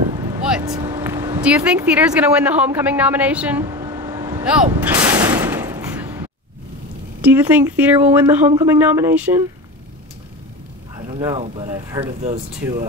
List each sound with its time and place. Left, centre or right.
0.1 s speech: centre
4.5 s artillery fire: centre
7.2 s speech: centre
11.1 s speech: centre